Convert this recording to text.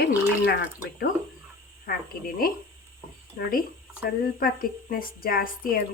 ನೀರನ್ನ ಹಾಕಿಬಿಟ್ಟು ಹಾಕಿದ್ದೀನಿ ನೋಡಿ. ಸ್ವಲ್ಪ ತಿಕ್ನೆಸ್ ಜಾಸ್ತಿ.